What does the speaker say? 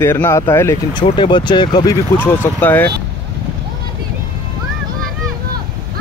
तैरना आता है, लेकिन छोटे बच्चे कभी भी कुछ हो सकता है।